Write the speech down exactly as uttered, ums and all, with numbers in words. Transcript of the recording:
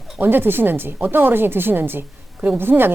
언제 드시는지, 어떤 어르신이 드시는지, 그리고 무슨 약인지.